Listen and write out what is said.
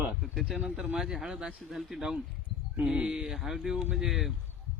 तर त्याच्यानंतर माझी हळद अशी झाली ती डाऊन की हळदी म्हणजे.